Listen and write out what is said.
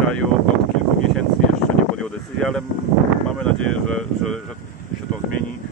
Kraju od kilku miesięcy jeszcze nie podjął decyzji, ale mamy nadzieję, że się to zmieni.